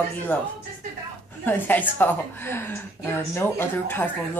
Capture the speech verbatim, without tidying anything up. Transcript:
Love. That's all. Uh, no other type of love.